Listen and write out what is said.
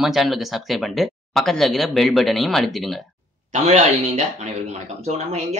நம்ம சேனலுக்கு சப்ஸ்கிரைப் பண்ணிட்டு பக்கத்தில் இருக்கிற பெல் பட்டனையும் அழுத்திடுங்க. தமிழால் இணைந்த அனைவருக்கும் வணக்கம். ஸோ நம்ம எங்கே